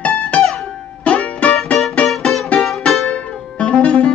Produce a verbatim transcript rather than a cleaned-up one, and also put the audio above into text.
(no speech)